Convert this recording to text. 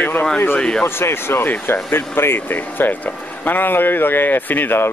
È una presa di possesso, sì, certo, del prete. Certo, ma non hanno capito che è finita la